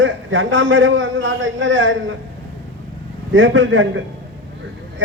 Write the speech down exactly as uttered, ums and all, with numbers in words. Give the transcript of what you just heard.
രണ്ടാം വരവ് വന്നതാണ് ഇന്നലെ ആയിരുന്നു, ഏപ്രിൽ രണ്ട്.